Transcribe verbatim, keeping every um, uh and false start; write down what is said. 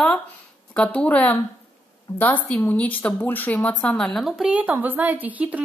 Которая даст ему нечто большее эмоционально. Но при этом, вы знаете, хитрый.